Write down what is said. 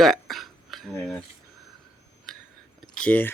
ด้วย โอเค